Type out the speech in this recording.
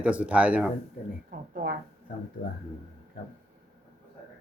ตัวสุดท้ายใช่ไหมครับ ตัวนี้ สองตัว สองตัวครับ